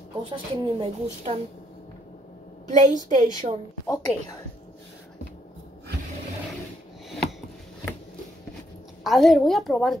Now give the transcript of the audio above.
Cosas que ni me gustan. PlayStation. Ok. A ver, voy a probar.